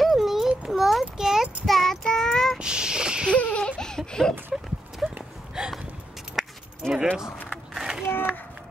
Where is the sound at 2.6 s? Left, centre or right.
Centre.